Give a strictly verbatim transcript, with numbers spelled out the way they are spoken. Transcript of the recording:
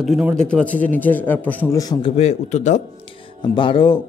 দুই নম্বর দেখতে পাচ্ছি যে নিচের প্রশ্নগুলো সংক্ষেপে উত্তর দাও। বারো।